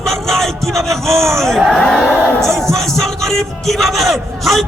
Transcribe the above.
রায় কিভাবে হয়? এই ফয়সাল করিম কিভাবে হাই?